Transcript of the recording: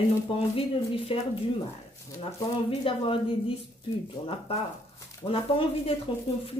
Elles n'ont pas envie de lui faire du mal. On n'a pas envie d'avoir des disputes. On n'a pas envie d'être en conflit.